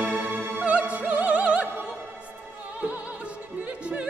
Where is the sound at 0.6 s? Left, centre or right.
Right.